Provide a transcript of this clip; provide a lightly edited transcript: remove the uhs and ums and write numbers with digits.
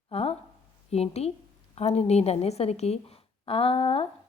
ఏంటి అని నేను అనేసరికి, ఆ.